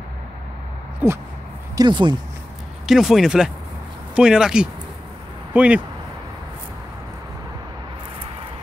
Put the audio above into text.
Go on. Get him, find him. Get him, find him, fella. Find it, Rocky. Find him.